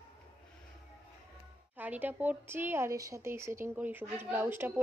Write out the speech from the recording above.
শাড়িটা পরছি আর এর সাথেই সেটিং করি সবুজ ব্লাউজটা।